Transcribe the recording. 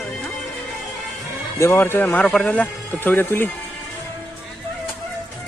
দে বাবার চলে, মার ওপারে চলে যা, তোর ছবিটা তুলি।